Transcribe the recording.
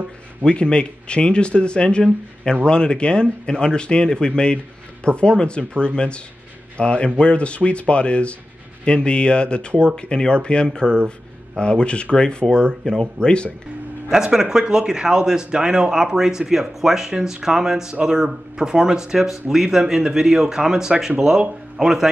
We can make changes to this engine and run it again and understand if we've made performance improvements and where the sweet spot is in the torque and the RPM curve, which is great for, you know, racing. That's been a quick look at how this dyno operates. If you have questions, comments, other performance tips, leave them in the video comment section below. I want to thank